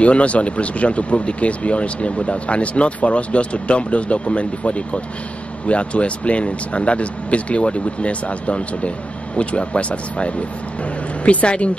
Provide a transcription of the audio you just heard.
The onus is on the prosecution to prove the case beyond reasonable doubt, and it's not for us just to dump those documents before the court. We are to explain it, and that is basically what the witness has done today, which we are quite satisfied with. Presiding